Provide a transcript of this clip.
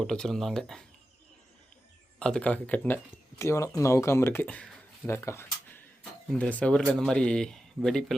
போட்டு வச்சுருந்தாங்க. அதுக்காக கட்டின தீவனம் இன்னும் அவுக்காமல் இருக்குது. இதற்கா இந்த செவரில் இந்த மாதிரி வெடிப்பு.